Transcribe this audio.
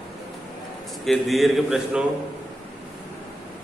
इसके दीर्घ प्रश्नों।